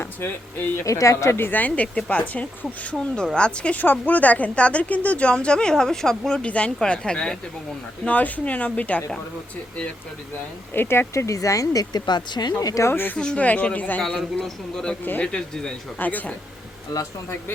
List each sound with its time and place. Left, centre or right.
0.0 s speech: left
0.9 s a woman's voice: left; by 7.3 s centre
8.0 s a woman's voice: left
10.8 s speech: left
12.9 s a woman's voice: left
13.1 s a woman's voice: centre
14.2 s speech: centre
15.0 s a woman's voice: left
15.3 s speech: centre
16.0 s a woman's voice: left